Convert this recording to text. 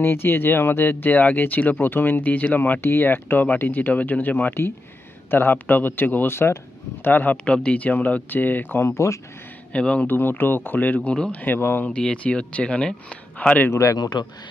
নিয়েছি যে আমাদের যে আগে ছিল প্রথমে দিয়েছিলাম মাটি এক টব, 8 ইঞ্চি টবের জন্য যে মাটি, তার হাফ টব হচ্ছে গোবর সার, তার হাফ টব দিয়েছি আমরা হচ্ছে কম্পোস্ট এবং দু মুঠো খোলের গুঁড়ো, এবং দিয়েছি হচ্ছে এখানে হাড়ের গুঁড়ো এক মুঠো।